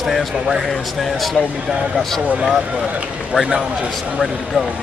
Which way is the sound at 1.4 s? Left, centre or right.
Left.